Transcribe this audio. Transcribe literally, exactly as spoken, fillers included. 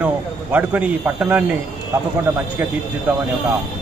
వాడుకొని ఈ పట్టణాన్ని తప్పకుండా మంచిగా తీర్చిదిద్దామని ఒక.